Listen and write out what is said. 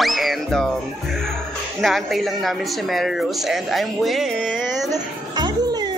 And naantay lang namin si Mary Rose and I'm with Adeline.